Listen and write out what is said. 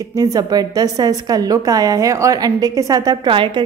कितनी ज़बरदस्त है इसका लुक आया है। और अंडे के साथ आप ट्राई कर।